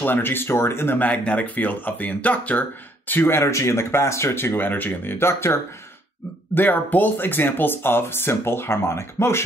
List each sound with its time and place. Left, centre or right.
0.0 s speech: left
6.5 s speech: left